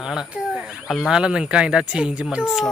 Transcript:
എന്നാലും നിങ്ങൾക്ക് അതിന്റെ ആ ചേഞ്ച് മനസ്സിലാവും.